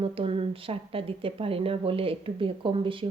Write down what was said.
মতন স্বাদটা দিতে পারি না বলে একটু কম বেশি।